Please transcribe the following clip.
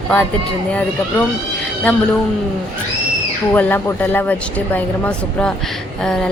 பார்த்துட்டு இருந்தேன். அதுக்கப்புறம் நம்மளும் பூவெல்லாம் போட்டெல்லாம் வச்சுட்டு பயங்கரமாக சூப்பராக.